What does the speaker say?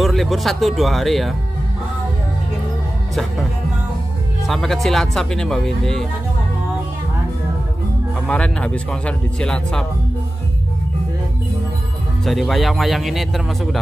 Libur 1-2 hari ya. Sampai ke Cilacap ini Mbak Windy. Kemarin habis konser di Cilacap. Jadi wayang-wayang ini termasuk udah.